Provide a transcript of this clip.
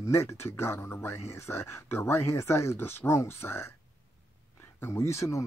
Connected to God on the right-hand side. The right-hand side is the strong side. And when you sit on